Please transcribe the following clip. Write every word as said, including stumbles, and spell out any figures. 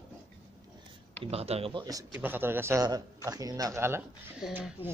Iba ka talaga po. Iba ka talaga sa aking inaakala.